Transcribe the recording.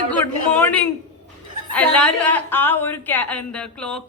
Good morning. എല്ലാരും ആ ഒരു എന്താ ക്ലോക്ക്.